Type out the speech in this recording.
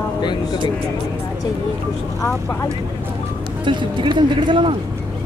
चाहिए कुछ आप. चल, तिकडे चल, तिकडे चला ना.